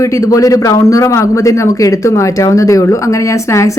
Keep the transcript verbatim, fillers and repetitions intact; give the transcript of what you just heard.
ഇതുപോലെ ഒരു ബ്രൗൺ നിറമാകുമ്പോഴത്തേന് നമുക്ക് എടുത്തു മാറ്റാവുന്നതേ ഉള്ളൂ. അങ്ങനെ ഞാൻ സ്നാക്സ്.